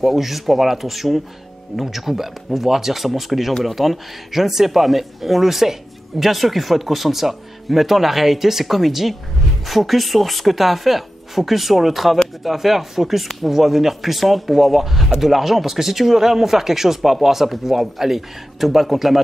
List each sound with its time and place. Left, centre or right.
0.0 s speech: centre